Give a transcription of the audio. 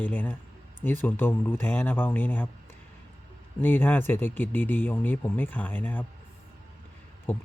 เลยนะ นี่ส่วนตัวผมดูแท้นะพระองค์นี้นะครับ นี่ถ้าเศรษฐกิจดีๆ องค์นี้ผมไม่ขายนะครับ ผม